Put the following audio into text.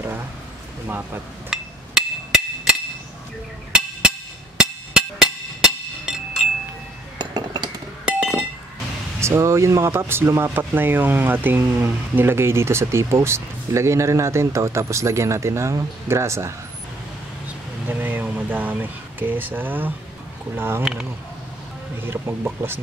Para lumapat. So yun mga paps, lumapat na yung ating nilagay dito sa T-post. Ilagay na rin natin to, tapos lagyan natin ng grasa. So, ganda na yung madami kesa kulangan, ano. Mahirap magbaklas.